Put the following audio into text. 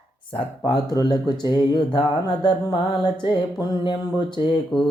సత్పాత్రులకు చేయు దాన ధర్మాలచే పుణ్యంబు చేకూరు.